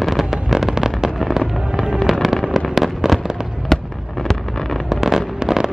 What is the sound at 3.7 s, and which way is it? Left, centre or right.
Fireworks, centre.